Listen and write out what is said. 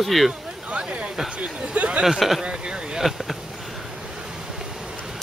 You. Right here, yeah.